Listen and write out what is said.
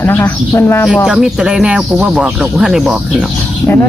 นะคะ เพิ่นว่าบอก เจ้ามีตัวใดแนวกูว่าบอกดอกกูให้ได้บอกขึ้นหรอก เดี๋ยว